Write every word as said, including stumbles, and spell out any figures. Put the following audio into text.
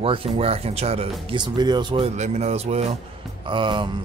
Working where I can try to get some videos for it, let me know as well. Um,